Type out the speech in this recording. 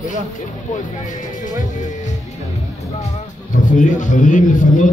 חברים, לפנות.